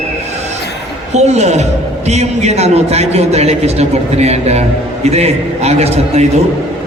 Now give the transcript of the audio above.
Hole ಟೀಮ್ಗೆ ನಾನು thank you ಅಂತ ಹೇಳಕ್ಕೆ ಇಷ್ಟಪಡ್ತೀನಿ. ಆ್ಯಂಡ್ ಇದೇ ಆಗಸ್ಟ್ 15.